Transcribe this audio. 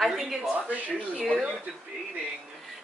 I think it's freaking cute. What are you debating?